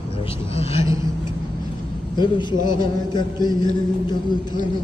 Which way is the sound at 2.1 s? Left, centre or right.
Centre.